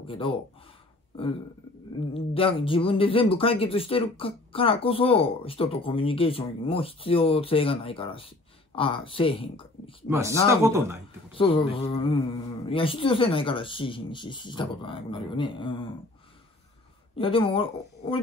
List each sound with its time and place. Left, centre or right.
0.0 s speech: centre
10.0 s speech: centre
11.3 s speech: centre
17.1 s speech: centre